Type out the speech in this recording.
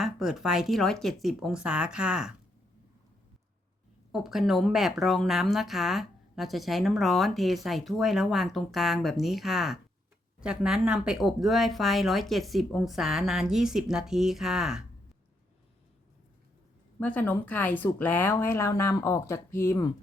เปิดไฟที่ 170 องศาค่ะ อบขนมแบบรองน้ำนะคะ เราจะใช้น้ำร้อนเทใส่ถ้วยแล้ววางตรงกลางแบบนี้ค่ะ จากนั้นนำไปอบด้วยไฟ 170 องศานาน 20 นาทีค่ะ เมื่อขนมไข่สุกแล้วให้เรานำออกจากพิมพ์